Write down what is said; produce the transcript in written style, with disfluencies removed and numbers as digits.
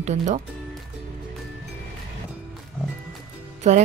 ఉంటుందో.